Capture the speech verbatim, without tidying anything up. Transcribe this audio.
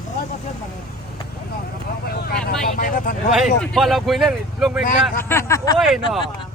ร้อยเปอร์เซ็นต์มาเลย พี่น้องครับเอาไปโอกาสหน้าไม่นะท่าน ไว้พอเราคุยเรื่องเรื่องเมงนะโอ้ยเนาะ